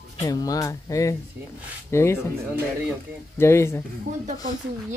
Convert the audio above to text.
Qué más, Sí. ¿Ya viste? ¿Dónde río qué? ¿Ya viste? Junto con su